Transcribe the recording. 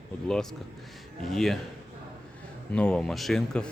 Будь ласка, є нова машинка.